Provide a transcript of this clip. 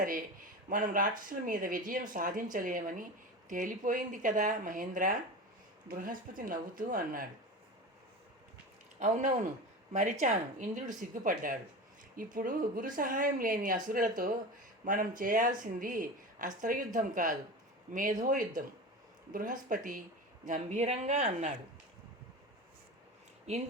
సరే మనం రాక్షసుల మీద విజయం సాధించలేమని తేలిపోయింది కదా మహేంద్ర, బృహస్పతి నవ్వుతూ అన్నాడు. అవునవును, మరిచాను, ఇంద్రుడు సిగ్గుపడ్డాడు. ఇప్పుడు గురు సహాయం లేని అసురులతో మనం చేయాల్సింది అస్త్రయుద్ధం కాదు, మేధోయుద్ధం, బృహస్పతి గంభీరంగా అన్నాడు.